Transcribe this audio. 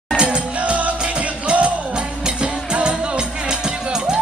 Low can you go? How low can you go?